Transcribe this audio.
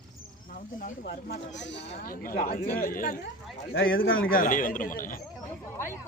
என்ன வருதுன்னு தெரியலையே. எதுக்காக நிற்காத? வெளியே வந்துருமாண்ணே.